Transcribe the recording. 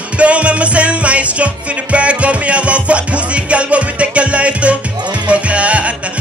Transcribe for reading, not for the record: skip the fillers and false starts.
Don't make me send my truck for the burger. Me have a fat pussy girl, but we take your life to. Oh my God.